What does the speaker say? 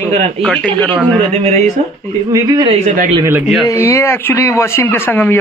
Cutting करवाने। मेरा ये सब, मैं भी मेरा ऐसा बैग लेने लग गया। ये एक्चुअली वसीम के संग हम ये।